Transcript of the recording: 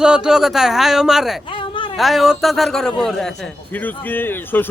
লোক তাই হ্যাঁ মারে, হ্যাঁ অত্যাচার করে বউরে। ফিরোজ কি শ্বশুর?